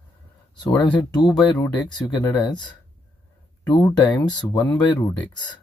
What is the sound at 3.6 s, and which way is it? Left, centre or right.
Speech, centre.